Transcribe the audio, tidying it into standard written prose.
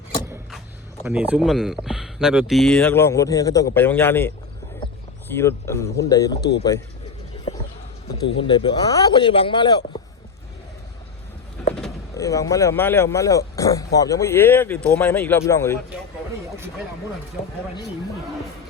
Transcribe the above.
อันนี้ซุ้มมันนักดนตรีนักร้องรถแห่เขาเจ้าก็ไปบางยานี่ ขี่รถอันฮุนไดรถตู้ไป รถตู้ฮุนไดไปอ้าวพ่อใหญ่บังมาแล้ว พ่อใหญ่บังมาแล้วมาแล้วมาแล้ว หอบยังไม่เอกดิตัวใหม่มาอีกแล้วพี่น้องเลย นี่เอาขึ้นไปแล้วมุ่งเสียวพอไปนี่นี่มุ่ง